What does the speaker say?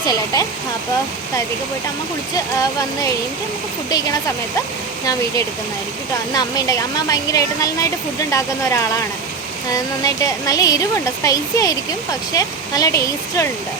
ചെല്ലട്ടെ. അപ്പോൾ താഴത്തേക്ക് പോയിട്ട് അമ്മ കുളിച്ച് വന്നു കഴിയുമ്പോൾ നമുക്ക് ഫുഡ് കഴിക്കണ സമയത്ത് ഞാൻ വീഡിയോ എടുക്കുന്നതായിരിക്കും കേട്ടോ. അന്ന് അമ്മ ഉണ്ടാക്കി, അമ്മ ഭയങ്കരമായിട്ട് നന്നായിട്ട് ഫുഡ് ഉണ്ടാക്കുന്ന ഒരാളാണ്. നന്നായിട്ട് നല്ല എരിവുണ്ട്, സ്പൈസി ആയിരിക്കും, പക്ഷേ നല്ല ടേസ്റ്റുണ്ട്.